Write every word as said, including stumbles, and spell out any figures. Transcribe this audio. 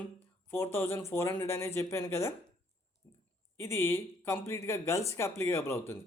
Four thousand four hundred అనే చెప్పాను కదా. ఇది కంప్లీట్గా గర్ల్స్కి అప్లికేబుల్ అవుతుంది.